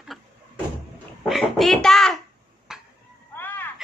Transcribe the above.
Tita!